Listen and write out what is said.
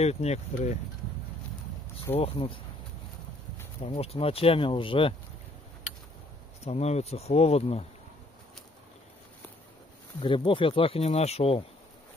Некоторые сохнут, потому что ночами уже становится холодно. Грибов я так и не нашел.